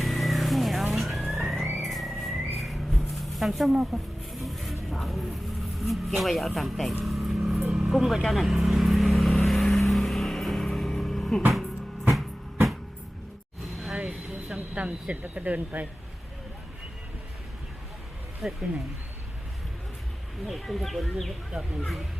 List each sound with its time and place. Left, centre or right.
0.0 s vehicle: centre
0.9 s music: centre
5.8 s speech: centre
7.0 s vehicle: centre
8.3 s speech: centre
9.5 s vehicle: centre
13.9 s a sound: centre
14.8 s speech: right
18.4 s speech: centre
20.5 s speech: centre